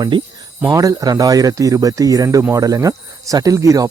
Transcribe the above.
வண்டி மாடல் 2022 மாடலுங்க. சட்டில் கீர்.